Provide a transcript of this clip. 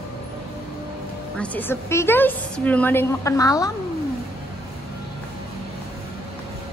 Masih sepi guys, belum ada yang makan malam.